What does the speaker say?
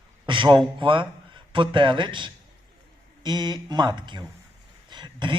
Жовква, Потелич і Матків. Дві.